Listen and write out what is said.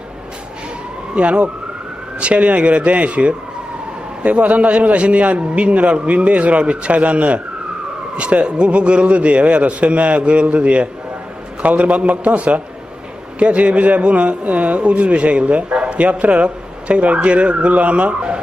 Yani o çeliğine göre değişiyor. Vatandaşımız da şimdi yani 1000 liralık, 1500 liralık bir çaydanlığı işte kulpu kırıldı diye veya da sömeği kırıldı diye kaldırıp atmaktansa getiriyor bize bunu ucuz bir şekilde yaptırarak tekrar geri kullanıma.